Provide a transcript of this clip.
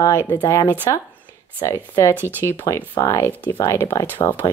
the diameter. So 32.5 divided by 12.5.